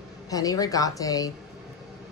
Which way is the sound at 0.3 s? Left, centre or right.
Centre.